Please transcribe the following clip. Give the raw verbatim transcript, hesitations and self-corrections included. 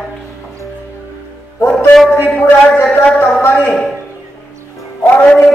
Uttar Tripura যেটা তংমানি অরণি।